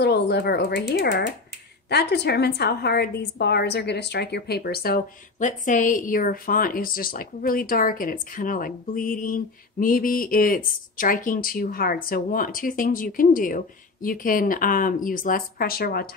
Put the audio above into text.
Little lever over here, that determines how hard these bars are going to strike your paper. So let's say your font is just like really dark and it's kind of like bleeding. Maybe it's striking too hard. So two things you can do. You can use less pressure while